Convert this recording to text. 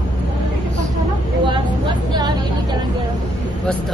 Puas, puas hari ini jalan-jalan. Puas.